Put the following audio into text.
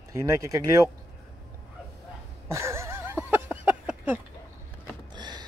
Hinay kay kagliyok.